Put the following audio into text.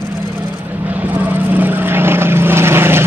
(no speech)